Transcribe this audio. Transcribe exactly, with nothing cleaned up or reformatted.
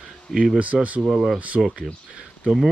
І висасувала соки. Тому